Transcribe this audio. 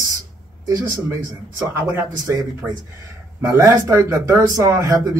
It's just amazing. So I would have to say Every Praise. My the third song have to be.